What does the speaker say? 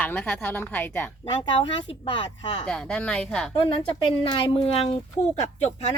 างนะคะเท้าลำไพจ้ะ นางเกา50 บาทค่ะ จ้ะด้านในค่ะ ต้นนั้นจะเป็นนายเมืองคู่กับจบพระ